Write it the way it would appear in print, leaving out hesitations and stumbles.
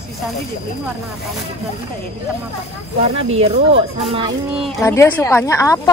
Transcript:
Si Sandi dibeliin warna apa gitu juga ya, hitam apa? Warna biru sama ini. Lah dia sukanya apa?